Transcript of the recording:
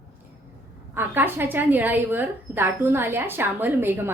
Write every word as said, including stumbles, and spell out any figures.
आकाशाच्या निळाईवर दाटून आल्या श्यामल मेघमाला.